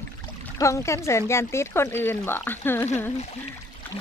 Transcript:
กล่องแคนเซิลย่านติดคนอื่นบ่